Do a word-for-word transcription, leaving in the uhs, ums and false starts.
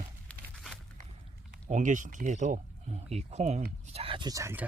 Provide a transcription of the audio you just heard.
옮겨 심기 해도 이 콩은 아주 잘 자라.